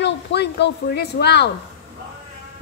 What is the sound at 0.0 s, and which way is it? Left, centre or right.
Speech, left.